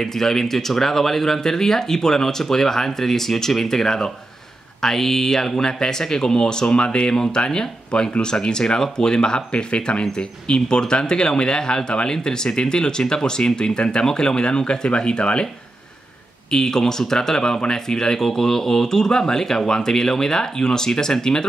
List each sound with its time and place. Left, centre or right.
0.0 s speech: centre
9.5 s speech: left
16.5 s speech: centre